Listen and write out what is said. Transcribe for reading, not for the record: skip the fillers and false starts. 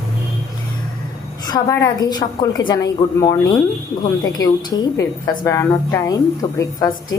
সবার আগে সকলকে জানাই গুড মর্নিং। ঘুম থেকে উঠেই ব্রেকফাস্ট বানানোর টাইম। তো ব্রেকফাস্টে